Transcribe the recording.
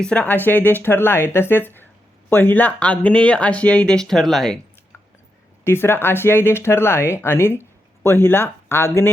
तिसरा आशियाई देश ठरला आहे, तसेच पहिला आग्नेय आशियाई देश ठरला आहे. तिसरा आशियाई देश ठरला आहे आणि पहिला आग्नेय.